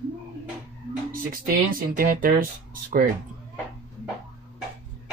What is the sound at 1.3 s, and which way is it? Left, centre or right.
Speech, right.